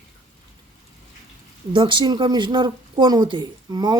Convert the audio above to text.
दक्षिण कमिशनर कोण होते?